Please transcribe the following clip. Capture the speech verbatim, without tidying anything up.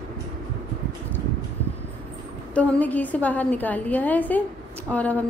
तो हमने घी से बाहर निकाल लिया है इसे और अब हम।